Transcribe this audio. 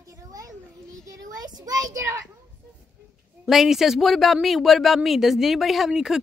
Get away, Lainey, get away, sway, get away. Lainey says, what about me? What about me? Does anybody have any cookies?